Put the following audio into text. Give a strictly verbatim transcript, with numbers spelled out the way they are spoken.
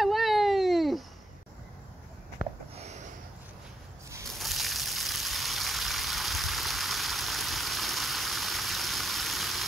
Away!